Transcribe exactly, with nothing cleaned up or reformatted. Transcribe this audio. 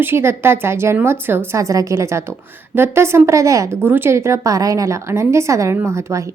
दिवशी दत्ताचा जन्मोत्सव साजरा केला जातो. दत्त संप्रदायात गुरुचरित्र पारायणाला अनन्यसाधारण महत्त्व आहे.